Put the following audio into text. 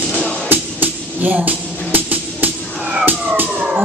Yeah.